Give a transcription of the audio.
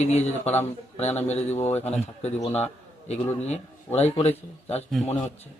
দিয়েছে যে পাড়ানা মেরে দিব, এখানে থাকতে দিব না, এগুলো নিয়ে ওরাই করেছে যা মনে হচ্ছে।